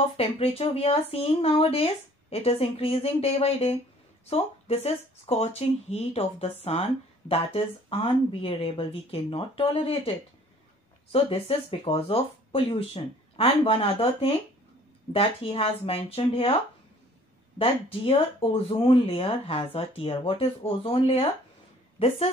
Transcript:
Of temperature we are seeing nowadays? It is increasing day by day. So this is scorching heat of the sun that is unbearable. We cannot tolerate it. So this is because of pollution. And one other thing that he has mentioned here, that dear ozone layer has a tear. What is ozone layer? This is